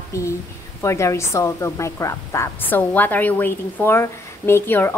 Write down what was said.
Happy for the result of my crop top. So what are you waiting for? Make your